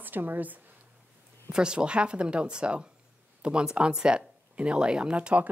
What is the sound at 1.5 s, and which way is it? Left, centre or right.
Speech, centre.